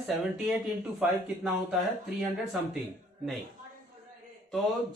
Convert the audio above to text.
78 into 5 कितना होता है? 300 समथिंग, नहीं तो।